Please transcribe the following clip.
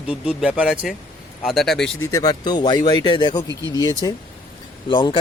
দুধ দুধ ব্যাপার আছে, আদাটা বেশি দিতে পারতো। ওয়াইটায় দেখো কি কি দিয়েছে, লঙ্কা।